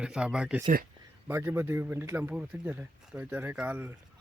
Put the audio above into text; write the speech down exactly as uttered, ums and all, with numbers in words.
તો આ બાકી છે, બાકી બધું પણ એટલામાં પૂરું થઈ જશે. તો અત્યારે એક હાલ.